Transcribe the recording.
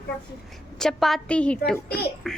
ಚಪಾತಿ ಹಿಟ್ಟು.